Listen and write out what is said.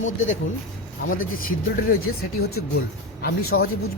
মধ্যে দেখুন আমাদের যে ছিদ্রটি রয়েছে সেটি হচ্ছে গোল। আপনি সহজে বুঝবেন।